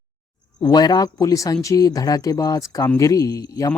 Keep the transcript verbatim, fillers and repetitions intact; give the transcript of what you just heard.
वैराग पोलिसांची धडाकेबाज कामगिरी. या.